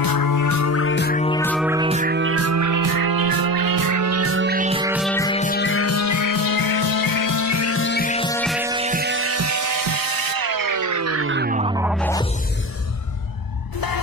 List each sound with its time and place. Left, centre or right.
0.0 s music: left; by 1.4 s centre
1.4 s music: centre
1.7 s music: centre
4.9 s music: centre; by 11.7 s right
11.7 s music: centre